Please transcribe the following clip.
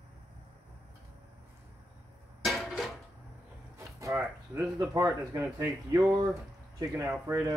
Alright, so this is the part that's going to take your chicken Alfredo.